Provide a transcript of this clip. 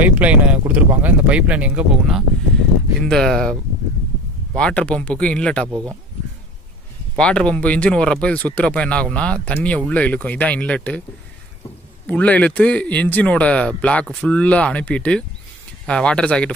Pipe லைனை கொடுத்துருப்பாங்க. இந்த பைப் லைன் எங்கே போகும்னா இந்த வாட்டர் பம்புக்கு இன்லெட்டாக போகும். Water pump engine ஓடுறப்ப இது சுற்றுறப்ப என்ன ஆகும்னா தண்ணியை உள்ளே இழுக்கும். இதான் இன்லெட்டு. உள்ளே இழுத்து இன்ஜினோட பிளாக் ஃபுல்லாக அனுப்பிட்டு வாட்டர் ஜாக்கெட்.